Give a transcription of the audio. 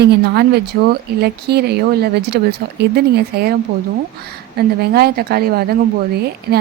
நீங்கள் நான்வெஜ்ஜோ இல்லை கீரையோ இல்லை வெஜிடபிள்ஸோ எது நீங்கள் செய்கிற போதும் அந்த வெங்காயம் தக்காளி வதங்கும் போதே.